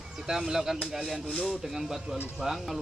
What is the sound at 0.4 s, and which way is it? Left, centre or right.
Speech, centre.